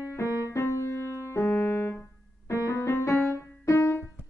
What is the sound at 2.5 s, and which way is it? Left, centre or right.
Music, left.